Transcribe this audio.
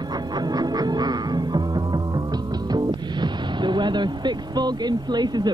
The weather, thick fog in places.